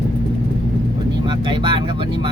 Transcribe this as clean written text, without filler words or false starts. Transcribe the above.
วันนี้มาไกลบ้านครับวันนี้มา